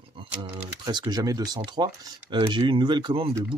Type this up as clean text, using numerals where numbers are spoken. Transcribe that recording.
Presque jamais 203. J'ai eu une nouvelle commande de